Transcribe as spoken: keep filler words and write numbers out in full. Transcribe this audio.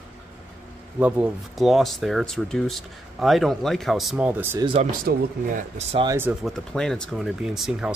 Level of gloss there, it's reduced. I don't like how small this is. I'm still looking at the size of what the planet's going to be and seeing how